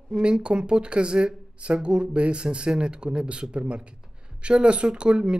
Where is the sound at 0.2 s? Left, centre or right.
Right.